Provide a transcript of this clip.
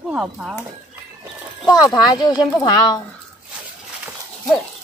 不好爬。不好爬就先不爬哦。